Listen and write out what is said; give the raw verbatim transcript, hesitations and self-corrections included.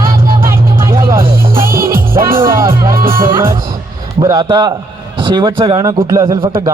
क्या बात है. धन्यवाद, thank you so much. बरं, आता शेवटचं गाणं कुठलं असेल? फक्त.